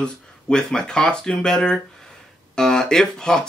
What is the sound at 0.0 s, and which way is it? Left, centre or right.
Speech, centre.